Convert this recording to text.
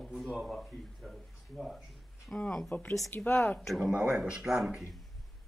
Budowa filtra w opryskiwaczu. O, w opryskiwaczu. Tego małego, szklanki.